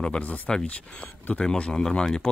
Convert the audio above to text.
Rower zostawić. Tutaj można normalnie.